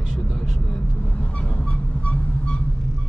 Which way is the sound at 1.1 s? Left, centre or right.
Left.